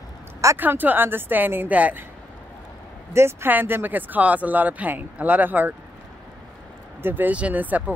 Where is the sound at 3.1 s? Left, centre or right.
Right.